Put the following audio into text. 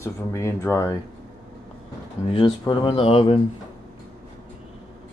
It from being dry. And you just put them in the oven.